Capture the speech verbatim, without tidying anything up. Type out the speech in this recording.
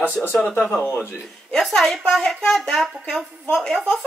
A senhora estava onde? Eu saí para arrecadar, porque eu vou, eu vou.